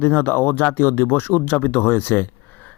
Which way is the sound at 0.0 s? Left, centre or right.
Left.